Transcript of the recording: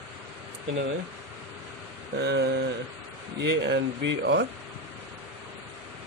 என்னது? A and B are.